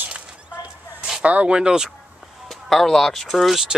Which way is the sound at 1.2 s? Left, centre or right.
Right.